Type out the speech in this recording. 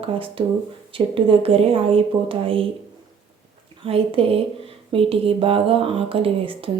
కాస్తూ చెట్టు దగ్గరే ఆగిపోతాయి. అయితే వీటికి బాగా ఆకలి వేస్తుంది.